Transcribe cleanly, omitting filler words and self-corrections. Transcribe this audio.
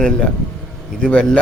ഇത്.